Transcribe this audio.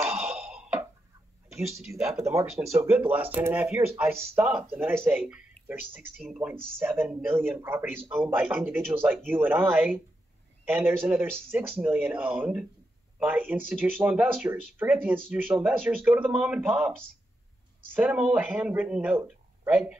Oh, I used to do that, but the market's been so good the last 10 and a half years, I stopped. And then I say, there's 16.7 million properties owned by individuals like you and I, and there's another 6 million owned by institutional investors. Forget the institutional investors, go to the mom and pops. Send them all a handwritten note, right?